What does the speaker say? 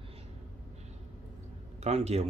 Có nhiều.